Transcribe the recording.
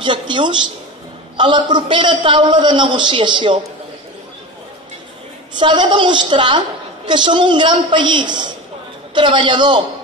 Objectius a la propera taula de negociació. S'ha de demostrar que som un gran país, treballador.